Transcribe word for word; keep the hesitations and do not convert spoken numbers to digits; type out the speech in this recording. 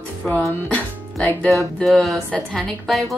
From like the, the Satanic Bible.